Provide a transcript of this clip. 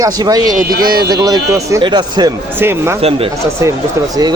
আসি ভাই, এদিকে যেগুলো দেখতে পাচ্ছি এটা সেম। সেম না? Same rate. আচ্ছা সেম, বুঝতে পারছি।